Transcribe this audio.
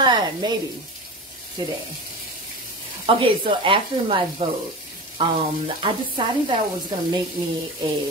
Maybe today. Okay, so after my vote, I decided that I was going to make me a